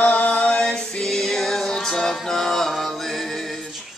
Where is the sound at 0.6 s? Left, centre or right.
Centre.